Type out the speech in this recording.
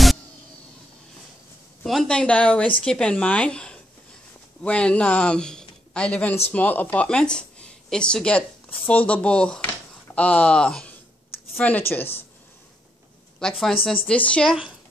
One thing that I always keep in mind when I live in a small apartment is to get foldable furnitures. Like for instance, this chair.